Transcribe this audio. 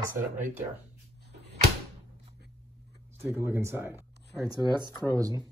Set it right there. Let's take a look inside. All right, so that's frozen.